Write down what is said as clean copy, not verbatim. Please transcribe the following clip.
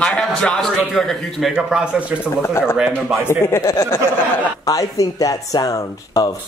I have Josh go through like a huge makeup process just to look like a random bystander. I think that sound of